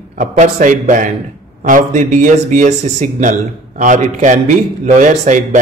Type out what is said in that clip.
upper sideband of the DSBSC signal or it can be lower